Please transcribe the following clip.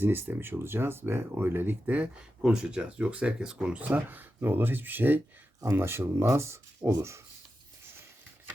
İstemiş olacağız ve öylelikle konuşacağız. Yoksa herkes konuşsa ne olur? Hiçbir şey anlaşılmaz olur.